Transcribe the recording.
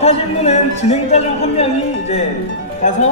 하신 분은 진행자 중 한 명이 이제 가서.